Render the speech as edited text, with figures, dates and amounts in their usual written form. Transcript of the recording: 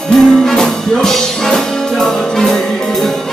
Use your idolatry.